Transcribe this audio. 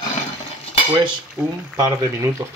Pues un par de minutos.